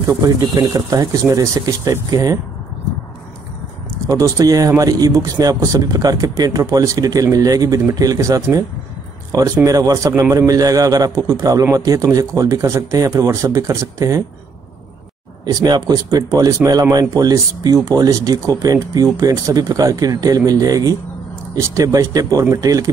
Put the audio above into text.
के ऊपर ही डिपेंड करता है कि इसमें रेशे किस टाइप के हैं। और दोस्तों यह है हमारी ई बुक, इसमें आपको सभी प्रकार के पेंट और पॉलिश की डिटेल मिल जाएगी विद मटेरियल के साथ में। और इसमें मेरा व्हाट्सअप नंबर भी मिल जाएगा, अगर आपको कोई प्रॉब्लम आती है तो मुझे कॉल भी कर सकते हैं या फिर व्हाट्सअप भी कर सकते हैं। इसमें आपको speed polish, melamine polish, PU polish, deco paint, PU paint सभी प्रकार की डिटेल मिल जाएगी step by step और मटेरियल की।